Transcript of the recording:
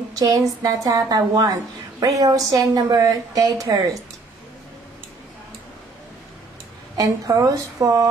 Change data by 1. Radio send number data. And pause for.